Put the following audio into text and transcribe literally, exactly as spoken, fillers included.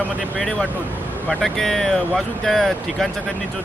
मध्ये पेढे वाटून, फटाके वाजून त्या ठिकाणचा त्यांनी जो.